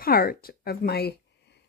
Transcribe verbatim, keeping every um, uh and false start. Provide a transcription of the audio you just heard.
part of my